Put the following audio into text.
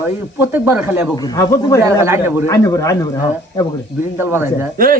প্রত্যেকবার খালি এবো করে। হ্যাঁ, প্রত্যেকবার। খালি আইনা পড়ে। আইনে পড়ে, আইনে পড়ে, হ্যাঁ, এবো করে। বিরিন্দাল বানাই যায়। এই।